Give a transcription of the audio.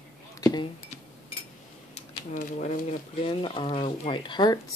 Okay. The white I'm going to put in are white hearts.